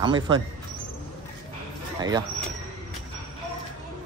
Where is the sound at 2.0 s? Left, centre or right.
Centre.